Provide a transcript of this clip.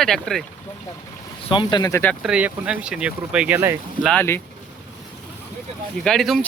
Tractor आहे सोमठाण्याचा tractor आहे. 1901 रुपये गेलाय. लाल आहे. ही गाडी तुमची.